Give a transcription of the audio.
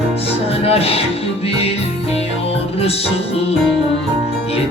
Sen aşkı bilmiyorsun.